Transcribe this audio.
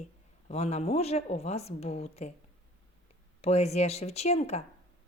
Вона може у вас бути. Поезія Шевченка.